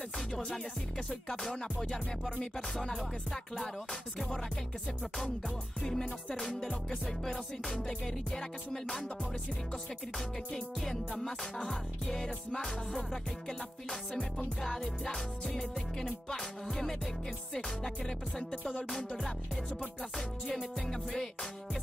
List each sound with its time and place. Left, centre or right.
0.3 s music: left
1.3 s music: centre
5.8 s music: centre
10.1 s music: centre
18.0 s music: centre